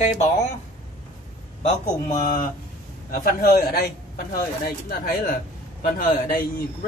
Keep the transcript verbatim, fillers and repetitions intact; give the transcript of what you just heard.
Cái bó bó cùng uh, phanh hơi ở đây, phanh hơi ở đây chúng ta thấy là phanh hơi ở đây nhìn cũng.